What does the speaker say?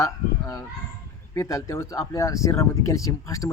पिताल त्यावेळेस आपल्या शरीरामध्ये कॅल्शियम फास्ट.